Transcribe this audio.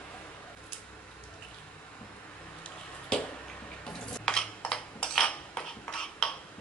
(no speech)